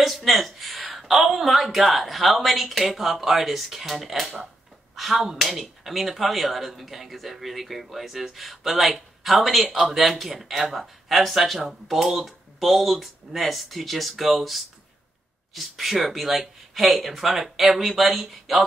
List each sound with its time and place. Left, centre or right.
0.0 s speech: centre